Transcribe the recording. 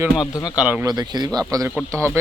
এর মাধ্যমে কালারগুলো দেখিয়ে দিব। আপনাদের করতে হবে।